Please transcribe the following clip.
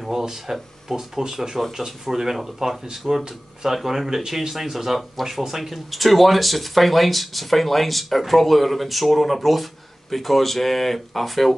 Wallace hit both posts with a shot just before they went up the park and scored. If that had gone in, would it change things, or is that wishful thinking? It's 2-1, it's a fine lines. It's a fine lines. It probably would have been sore on Arbroath because I felt